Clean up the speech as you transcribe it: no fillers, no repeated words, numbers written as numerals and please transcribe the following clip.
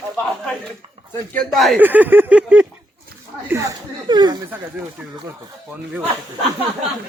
संकेत भाई, मी सगळ्यात व्यवस्थित करतो फोन व्यवस्थित.